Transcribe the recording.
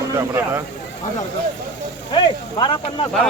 आपण आता. 12.50.